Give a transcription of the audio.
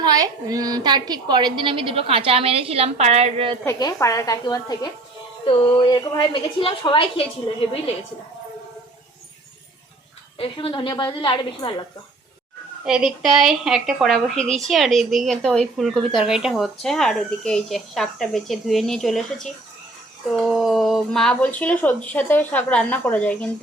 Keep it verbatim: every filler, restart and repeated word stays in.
হয় তার ঠিক পরের দিন আমি দুটো কাঁচা আম এনেছিলাম পাড়ার থেকে, পাড়ার কাকিমার থেকে। তো এরকমভাবে মেখেছিলাম, সবাই খেয়েছিল, হেভি লেগেছিলো। এর সঙ্গে ধনিয়া পাতা দিলে আরও বেশি ভালো লাগতো। এদিকটায় একটা কড়া বসিয়ে দিয়েছি, আর এদিকে তো ওই ফুলকপি তরকারিটা হচ্ছে, আর ওদিকে এই যে শাকটা বেছে ধুয়ে নিয়ে চলে এসেছি। তো মা বলছিল সবজির সাথে শাক রান্না করা যায়, কিন্তু।